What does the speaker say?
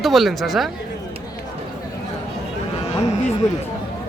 কত বললেন চাচা? আমি 20 বলি।